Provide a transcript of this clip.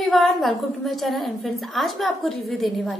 Everyone, welcome to my channel and friends, आज मैं आपको रिव्यू देने वाली